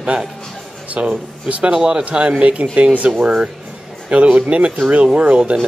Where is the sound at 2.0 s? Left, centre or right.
Right.